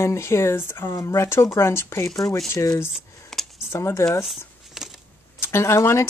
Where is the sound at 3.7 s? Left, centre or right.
Left.